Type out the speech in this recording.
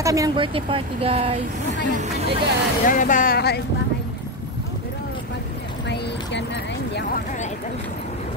Kami ng birthday party, guys. Bye bye. Pero pag may gana, ay, hindi ako kakain.